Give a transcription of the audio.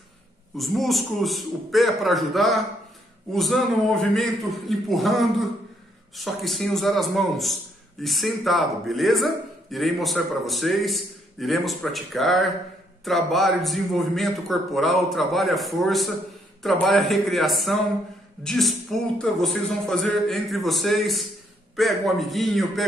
Os músculos, o pé para ajudar, usando o movimento, empurrando, só que sem usar as mãos e sentado, beleza? Irei mostrar para vocês, iremos praticar trabalho, desenvolvimento corporal, trabalho a força, trabalho a recreação, disputa, vocês vão fazer entre vocês, pega um amiguinho, pega